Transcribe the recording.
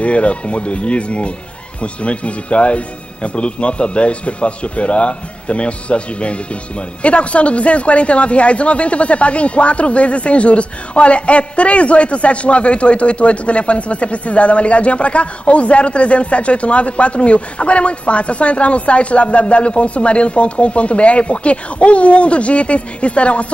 Com modelismo, com instrumentos musicais. É um produto nota 10, super fácil de operar. Também é um sucesso de venda aqui no Submarino. E tá custando R$ 249,90 e você paga em 4 vezes sem juros. Olha, é 38798888 o telefone se você precisar dar uma ligadinha pra cá, ou 0300 789 4000. Agora é muito fácil, é só entrar no site www.submarino.com.br, porque um mundo de itens estarão à sua